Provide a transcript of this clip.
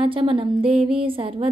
ఆచమనం దేవి సర్వ.